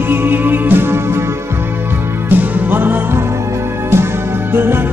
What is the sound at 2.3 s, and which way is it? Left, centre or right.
Music, right.